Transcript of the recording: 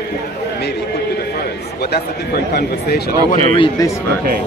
Maybe it could be the first, but that's a different conversation. I want to read this first. Okay.